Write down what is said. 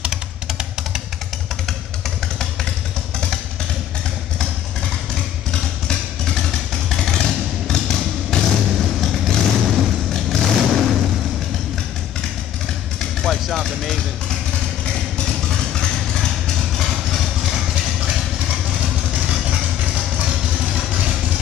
This bike sounds amazing.